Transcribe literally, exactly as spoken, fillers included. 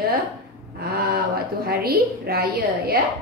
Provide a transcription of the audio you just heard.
Ha, waktu hari raya ya.